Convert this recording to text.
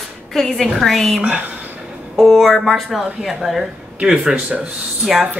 Cookies and cream, or marshmallow peanut butter. Give me the French toast. Yeah, I